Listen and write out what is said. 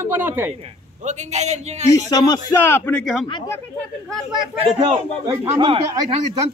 ई समस्या अपने के हम देखियौ एहिठाम के जनता।